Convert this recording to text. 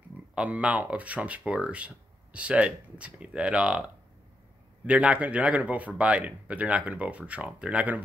amount of Trump supporters said to me that they're not going to vote for Biden, but they're not going to vote for Trump. They're not going to